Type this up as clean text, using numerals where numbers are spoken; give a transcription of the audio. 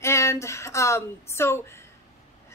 And so